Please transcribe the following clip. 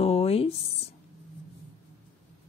2.